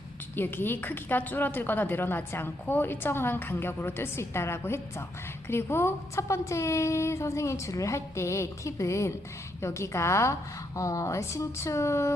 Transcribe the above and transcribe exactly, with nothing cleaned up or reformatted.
여기 크기가 줄어들거나 늘어나지 않고 일정한 간격으로 뜰 수 있다라고 했죠. 그리고 첫 번째 선생님 줄을 할 때 팁은 여기가 어, 신축.